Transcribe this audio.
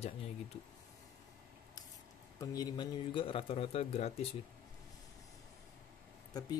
Pajaknya gitu. Pengirimannya juga rata-rata gratis ya. Tapi